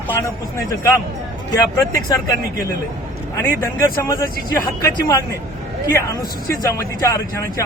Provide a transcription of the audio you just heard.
पानं पुसण्याचं काम या प्रत्येक सरकारने केलेलं आहे. आणि धनगर समाजाची जी हक्काची मागणी आहे, की अनुसूचित जमातीच्या आरक्षणाची.